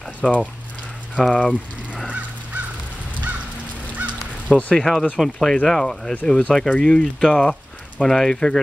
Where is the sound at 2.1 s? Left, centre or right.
Right.